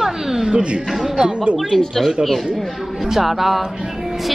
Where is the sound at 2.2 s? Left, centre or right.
Right.